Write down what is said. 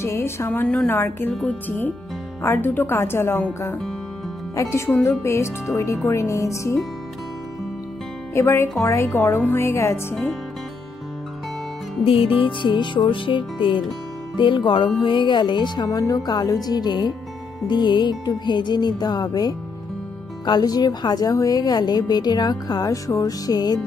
সামান্য নারকেল কুচি আর দুটো কাঁচা লঙ্কা। একটি সুন্দর পেস্ট তৈরি করে নিয়েছি। এবারে কড়াই গরম হয়ে গেছে, দিয়ে দিয়েছি সর্ষের তেল। তেল গরম হয়ে গেলে সামান্য কালো জিরে দিয়ে একটু ভেজে নিতে হবে। কালো জিরে ভাজা হয়ে গেলে বেটে রাখা সর্ষে।